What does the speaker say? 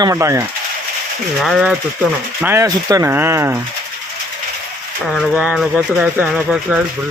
மாட்டாங்க. நாயா சுத்தணும். நாயா சுத்தனே. அவனை 10 காசு, அவனை 10 காசு. இப்படி.